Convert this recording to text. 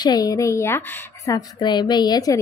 Share ചെയ്യുക, subscribe ചെയ്യുക. ചെറിയ.